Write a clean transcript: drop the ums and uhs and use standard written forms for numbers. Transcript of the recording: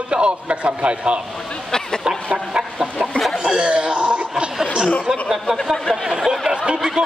Aufmerksamkeit haben. Und das Publikum.